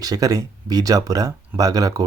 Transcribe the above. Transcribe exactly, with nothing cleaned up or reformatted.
ವೀಕ್ಷಕರೇ, ಬಿಜಾಪುರ, ಬಾಗಲಕೋಟೆ.